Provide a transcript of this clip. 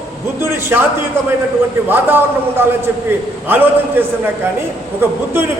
బుద్ధుడి శాంతియుతమైనటువంటి వాతావరణం ఉండాలని చెప్పి ఆలోచన చేస్తున్నా కానీ ఒక బుద్ధుడి.